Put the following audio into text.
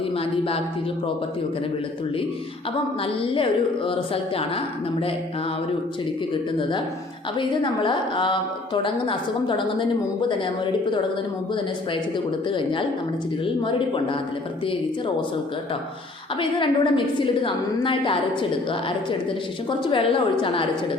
Anti bacterial property ഒക്കെ വെളുത്തുള്ളി. അപ്പം നല്ലൊരു റിസൾട്ടാണ് നമ്മുടെ ഒരു ചെടിക്ക് കിട്ടുന്നത്. അപ്പോൾ ഇത് നമ്മൾ അസുഖം തുടങ്ങുന്നതിന് മുമ്പ് തന്നെ, മുരടിപ്പ് തുടങ്ങുന്നതിന് മുമ്പ് തന്നെ സ്പ്രേ ചെയ്ത് കൊടുത്തു കഴിഞ്ഞാൽ നമ്മുടെ ചെടികളിൽ മുരടിപ്പ് ഉണ്ടാകത്തില്ല, പ്രത്യേകിച്ച് റോസുകൾക്ക് കേട്ടോ. അപ്പോൾ ഇത് രണ്ടും കൂടെ മിക്സിയിലിട്ട് നന്നായിട്ട് അരച്ചെടുക്കുക. അരച്ചെടുത്തതിന് ശേഷം കുറച്ച് വെള്ളം ഒഴിച്ചാണ് അരച്ചെടുക്കുന്നത്.